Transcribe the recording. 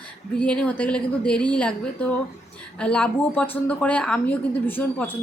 বিরিয়ানি হতে গেলে কিন্তু দেরিই লাগবে। তো লাবুও পছন্দ করে, আমিও কিন্তু ভীষণ পছন্দ।